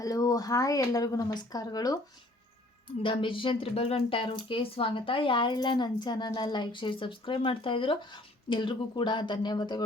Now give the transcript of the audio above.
Hello, hi, ಎಲ್ಲರಿಗೂ ನಮಸ್ಕಾರಗಳು. The magician 111 ಟ್ಯಾರೋಟ್ಗೆ ಸ್ವಾಗತ. ಯಾರೆಲ್ಲ ನನ್ನ ಚಾನಲ್ನ like, share, subscribe ಮಾಡ್ತಾಯಿದ್ರು ಎಲ್ರಿಗೂ ಕೂಡ ಧನ್ಯವಾದಗಳು.